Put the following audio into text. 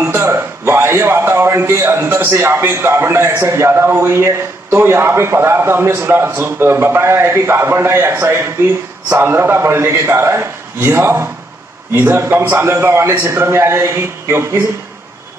अंतर, बाह्य वातावरण के अंतर से यहाँ पे कार्बन डाइऑक्साइड ज्यादा हो गई है। तो यहाँ पे पदार्थ हमने सुना बताया है कि कार्बन डाइऑक्साइड की सांद्रता बढ़ने के कारण यह इधर कम सांद्रता वाले क्षेत्र में आ जाएगी, क्योंकि।